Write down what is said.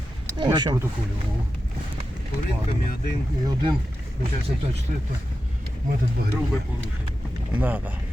П'ять Ну, в общем, протоколів. Ого. По ринкам і один І один 54 метод багріння. Грубе порушення. Да.